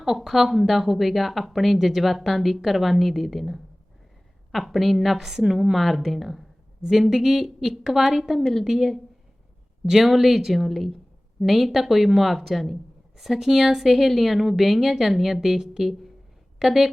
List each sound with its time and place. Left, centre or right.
0.2 s speech: centre
5.7 s a woman's voice: centre